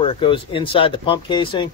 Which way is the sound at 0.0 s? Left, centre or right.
Centre.